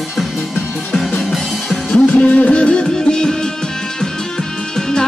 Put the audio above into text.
구슬피.